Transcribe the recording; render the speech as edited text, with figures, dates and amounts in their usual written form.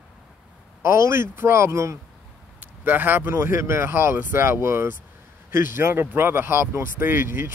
Only problem that happened on Hitman Holla's side was his younger brother hopped on stage and he